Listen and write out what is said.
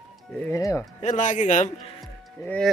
ए। ए लाग्यो घाम। ए।